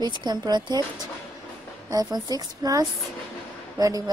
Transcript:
Which can protect iPhone 6 Plus very well.